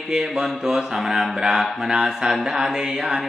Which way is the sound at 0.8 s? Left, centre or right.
Centre.